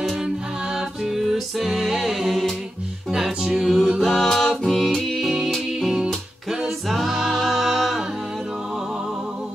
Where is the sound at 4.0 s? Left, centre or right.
Centre.